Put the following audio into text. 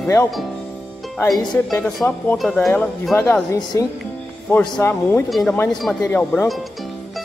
Velcro. Aí você pega só a ponta dela devagarzinho, sem forçar muito, ainda mais nesse material branco.